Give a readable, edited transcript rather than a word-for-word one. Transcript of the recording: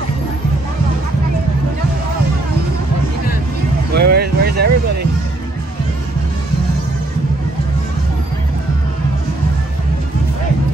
Where's everybody?